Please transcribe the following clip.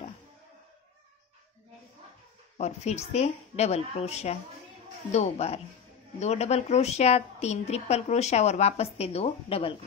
और फिर से डबल क्रोशिया दो बार, दो double crochet, तीन ट्रिपल क्रोशिया और वापस से दो डबल।